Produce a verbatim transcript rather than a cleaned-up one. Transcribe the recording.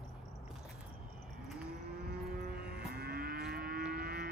(no speech)